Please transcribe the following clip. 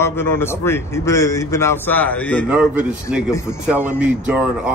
Been on the spree. He been outside. The nerve of this nigga for telling me during